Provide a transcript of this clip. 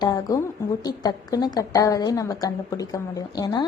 ஆகும். முடி டக்குன்னு கட்டாவதை நம்ம கண்டுபிடிக்க முடியும். ஏன்னா